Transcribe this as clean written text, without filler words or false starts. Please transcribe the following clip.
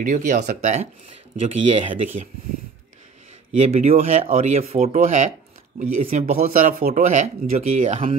Video की आवश्यकता है, जो कि ये है। देखिए ये वीडियो है और ये फ़ोटो है, इसमें बहुत सारा फ़ोटो है जो कि हम।